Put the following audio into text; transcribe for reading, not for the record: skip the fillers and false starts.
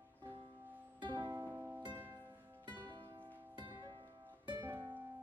(no speech)